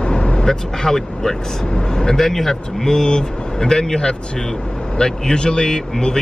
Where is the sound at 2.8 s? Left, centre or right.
Left.